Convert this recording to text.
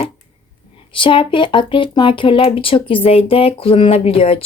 Sharpie akrilik markörler birçok yüzeyde kullanılabiliyor.